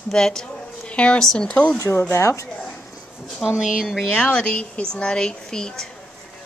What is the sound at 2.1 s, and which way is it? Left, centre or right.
Speech, left.